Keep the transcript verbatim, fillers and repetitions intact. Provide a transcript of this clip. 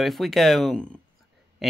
If we go